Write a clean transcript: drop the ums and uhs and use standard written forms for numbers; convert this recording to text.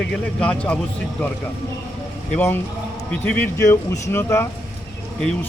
গেলে গাছ আবশ্যিক দরকার এবং পৃথিবীর যে উষ্ণতা, এই।